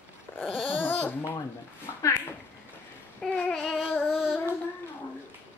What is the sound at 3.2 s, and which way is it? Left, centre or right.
Child singing, centre.